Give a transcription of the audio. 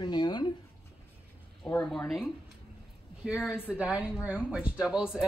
Afternoon or morning. Here is the dining room, which doubles